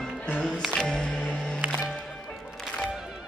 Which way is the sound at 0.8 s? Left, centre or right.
Centre.